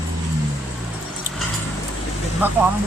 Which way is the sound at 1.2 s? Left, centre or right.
Centre.